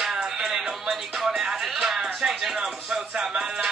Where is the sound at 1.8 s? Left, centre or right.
Centre.